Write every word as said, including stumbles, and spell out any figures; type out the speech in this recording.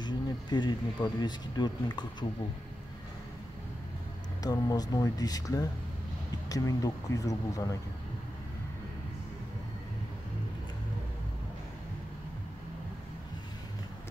Передней подвески to'rt ming qirq rubl. Тормозной disklar ikki ming to'qqiz yuz rubldan ekan.